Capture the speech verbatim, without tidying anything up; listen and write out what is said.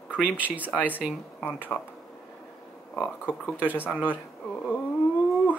Cream Cheese Icing on top. Oh, guckt, guckt euch das an, Leute. Oh.